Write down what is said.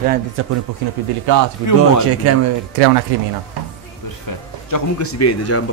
Rende il sapore un pochino più delicato, più dolce, crea una cremina. Perfetto. Già comunque si vede, già un po'